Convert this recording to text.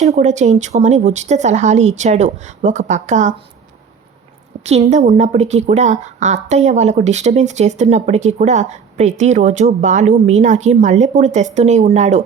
కూడా చేయించుకోమని ఉచిత సలహాలు ఇచ్చాడు. ఒక పక్క కింద ఉన్నప్పటికీ కూడా ఆ అత్తయ్య వాళ్ళకు డిస్టర్బెన్స్ చేస్తున్నప్పటికీ కూడా ప్రతిరోజు బాలు మీనాకి మల్లెపూలు తెస్తూనే ఉన్నాడు.